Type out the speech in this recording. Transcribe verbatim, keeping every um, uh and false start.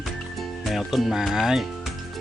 แนวต้นไม้